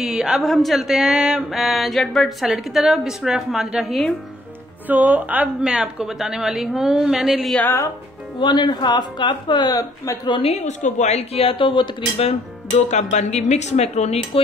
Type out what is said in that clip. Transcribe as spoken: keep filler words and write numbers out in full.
अब हम चलते हैं झटपट सैलड की तरफ। बिस्मिल्लाहिर्रहमानिर्रहीम। तो अब मैं आपको बताने वाली हूँ, मैंने लिया one and half cup macaroni, उसको बॉईल किया तो वो तकरीबन दो कप बन गई मिक्स मैक्रोनी। कोई।